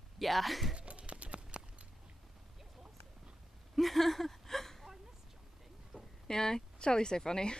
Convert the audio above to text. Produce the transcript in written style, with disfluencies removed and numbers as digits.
Yeah. You're awesome. Oh, I miss jumping. Yeah, Charlie's so funny.